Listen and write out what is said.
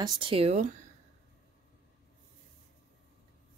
Last two.